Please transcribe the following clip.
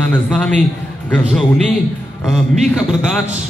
Danes z nami, ga žal ni. Miha Bradač.